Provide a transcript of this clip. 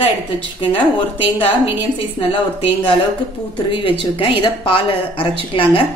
எடுத்து வச்சிருக்கேங்க. ஒரு தேங்காய் மீடியம் சைஸ் நல்லா ஒரு தேங்காய் அளவுக்கு பூ துருவி வச்சிருக்கேன். இதை பால் அரைச்சிக்கலாங்க.